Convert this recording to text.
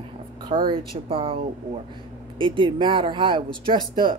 have courage about, or it didn't matter how it was dressed up.